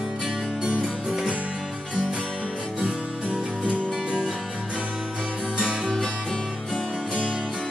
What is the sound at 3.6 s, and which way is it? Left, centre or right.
Music, right.